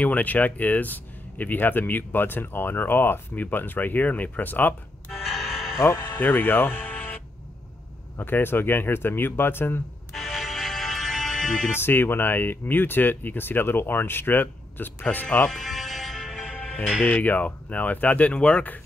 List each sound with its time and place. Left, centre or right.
0.0 s speech: left
5.2 s music: centre
5.8 s speech: left
8.2 s speech: left
10.1 s music: centre
11.7 s speech: left
15.2 s speech: centre
15.5 s music: centre
17.0 s speech: left